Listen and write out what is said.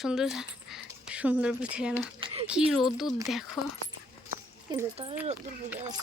সুন্দর সুন্দর বলছি কেন, কি রোদ্দুর দেখো। কিন্তু তার রোদ্দুর বোঝা যাচ্ছে।